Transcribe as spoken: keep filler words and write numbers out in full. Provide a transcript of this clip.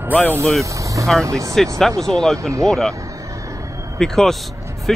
Rail loop currently sits, that was all open water because